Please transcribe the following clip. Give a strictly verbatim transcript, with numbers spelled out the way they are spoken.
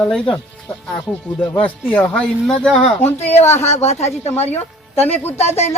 લઈ જાઓ ને તો આખું કૂદે, વસ્તી હ એમને જ હ. આમ તો એ વા- હા, વાત સાચી તમારી હો. તમે કૂદતા હતા એટલે.